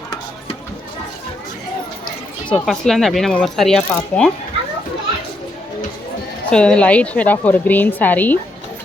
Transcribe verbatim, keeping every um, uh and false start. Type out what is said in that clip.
So ஃபஸ்ட்லேருந்து அப்படியே நம்ம ஒரு சரியாக பார்ப்போம். So light shade of ஒரு க்ரீன் saree.